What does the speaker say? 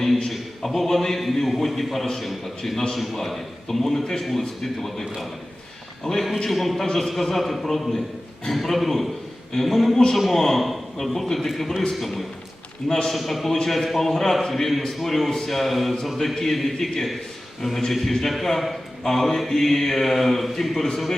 Інших, або вони не угодні Порошенка чи нашій владі, тому вони теж будуть сидіти в одній камері. Але я хочу вам також сказати про одне, про друге. Ми не можемо бути декабристами. Наш, так виходить, Павлоград, він створювався завдяки не тільки, значить, Хижняка, але і тим переселенцям.